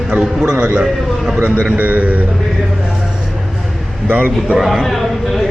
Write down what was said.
அதில் உப்பு கூட கலக்கல. அப்புறம் இந்த ரெண்டு தால் கொடுத்துட்றாங்க.